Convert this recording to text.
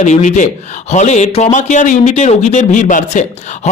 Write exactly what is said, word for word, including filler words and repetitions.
ইউনিটে। হলে trauma care ইউনিটে রোগীদের ভিড় বাড়ছে।